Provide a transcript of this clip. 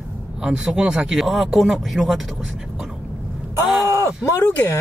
そこの先で、ああ、この広がったとこですね。この。ああ、丸源。